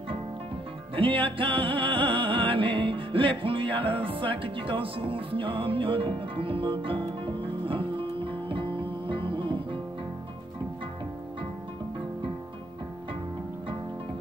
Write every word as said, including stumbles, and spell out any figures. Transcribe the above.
Dañu yaakaar ne lépp lu Yàlla sàkk ci kaw suuf ñoom ñoo leen ëpp maqaam.